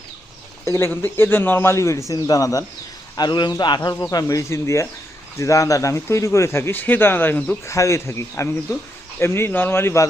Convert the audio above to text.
এগুলো কিন্তু এদের নর্মালি মেডিসিন দানাদার, আর ওগুলো কিন্তু 18 প্রকার মেডিসিন দিয়ে যে দানাদারটা আমি তৈরি করে থাকি সেই দানাদার কিন্তু খাইয়ে থাকি। আমি কিন্তু এমনি নর্মালি।